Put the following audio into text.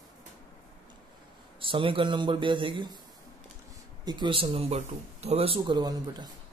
સમીકરણ નંબર 2 થઈ ગયું, ઇક્વેશન નંબર 2. તો હવે શું કરવાનું બેટા?